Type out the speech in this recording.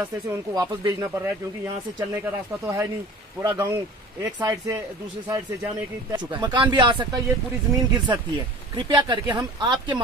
रास्ते से उनको वापस भेजना पड़ रहा है, क्योंकि यहाँ से चलने का रास्ता तो है नहीं। पूरा गांव एक साइड से दूसरी साइड से जाने की चुका है। मकान भी आ सकता है, ये पूरी जमीन गिर सकती है। कृपया करके हम आपके।